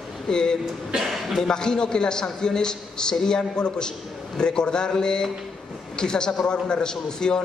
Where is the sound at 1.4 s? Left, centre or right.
Left.